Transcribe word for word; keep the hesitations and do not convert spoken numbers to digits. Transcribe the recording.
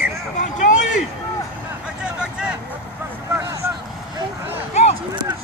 Come on, Joey! Back ten, back ten! Go!